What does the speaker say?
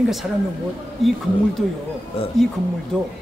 그러니까 사람이 뭐 이 건물도요. 이 건물도.